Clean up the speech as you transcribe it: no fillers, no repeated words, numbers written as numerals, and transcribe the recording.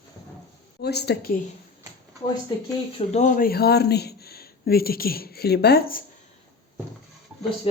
Ось такий. Ось такий чудовий, гарний, такий хлібець. До